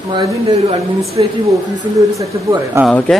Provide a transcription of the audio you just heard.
മഅദിന്റെ ഒരു അഡ്മിനിസ്ട്രേറ്റീവ് ഓഫീസിന്റെ ഒരു സെറ്റപ്പ് പറയാം. ഓക്കെ.